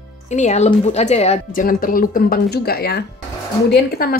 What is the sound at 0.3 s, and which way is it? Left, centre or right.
Speech, centre.